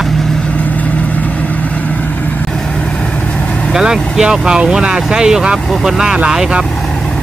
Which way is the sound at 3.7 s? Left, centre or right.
Centre.